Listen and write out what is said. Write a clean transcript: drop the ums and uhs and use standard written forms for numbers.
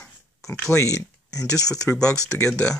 complete, and just for $3 to get the